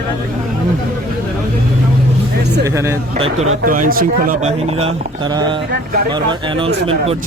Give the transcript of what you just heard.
এখানে দায়িত্বরত আইন শৃঙ্খলা বাহিনীরা তারা বারবার অ্যানাউন্সমেন্ট করছে।